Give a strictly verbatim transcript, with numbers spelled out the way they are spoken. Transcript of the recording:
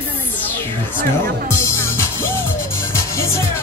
Let's go.